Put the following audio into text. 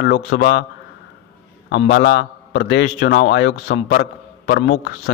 लोकसभा अंबाला प्रदेश चुनाव आयोग संपर्क प्रमुख।